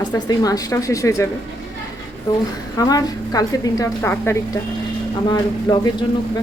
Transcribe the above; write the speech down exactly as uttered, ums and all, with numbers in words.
আস্তে আস্তে এই মাসটাও শেষ হয়ে যাবে। তো আমার কালকের দিনটা, অর্থাৎ আট তারিখটা আমার ব্লগের জন্য খুব।